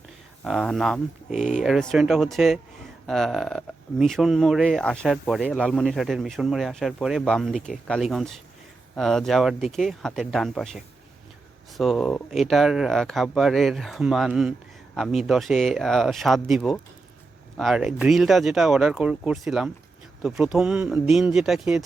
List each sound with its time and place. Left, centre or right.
0.4 s speech: centre
1.3 s speech: left
1.6 s speech: centre